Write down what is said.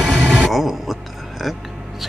Oh, what the heck?